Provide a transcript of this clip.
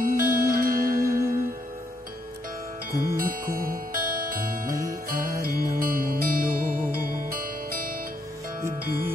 Kung ako ang may-ari ng mundo,